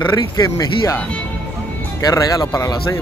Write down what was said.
Enrique Mejía. Qué regalo para la C.